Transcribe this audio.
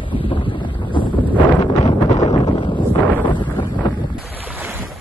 (no speech)